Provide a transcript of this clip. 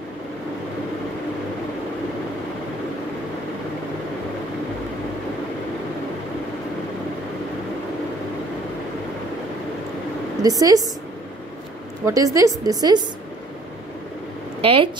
This is, what is this? This is H.